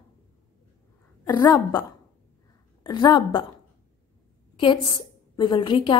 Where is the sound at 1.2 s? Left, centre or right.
Centre.